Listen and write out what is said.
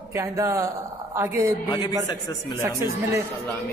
कि आइंदा आगे भी सक्सेस मिले। सक्सेस मिले।